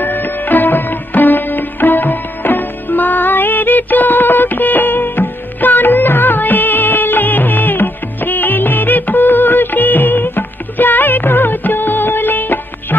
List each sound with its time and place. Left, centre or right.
0.0 s music: left